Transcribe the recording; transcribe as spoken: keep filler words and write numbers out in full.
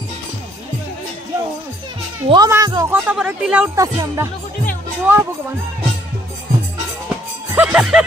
ও মা গো, কত বড় টিলা উঠতাছি আমরা। ও ভগবান।